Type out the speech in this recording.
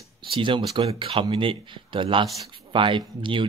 Season was going to culminate the last 5 new